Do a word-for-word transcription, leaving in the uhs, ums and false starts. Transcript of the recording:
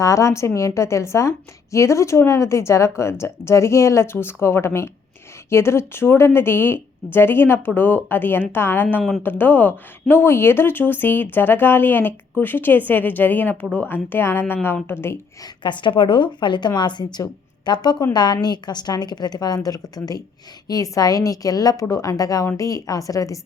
సారాంశం ఏంటో తెలుసా? ఎదురు చూడనిది జరగ జరిగేలా చూసుకోవటమే. ఎదురు చూడనిది జరిగినప్పుడు అది ఎంత ఆనందంగా ఉంటుందో, నువ్వు ఎదురు చూసి జరగాలి అని కృషి చేసేది జరిగినప్పుడు అంతే ఆనందంగా ఉంటుంది. కష్టపడు, ఫలితం ఆశించు, తప్పకుండా నీ కష్టానికి ప్రతిఫలం దొరుకుతుంది. ఈ సాయి నీకు ఎల్లప్పుడూ అండగా ఉండి ఆశీర్వదిస్తాడు.